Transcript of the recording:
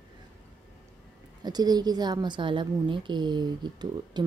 अच्छे तरीके से आप मसाला भूनें कि तो।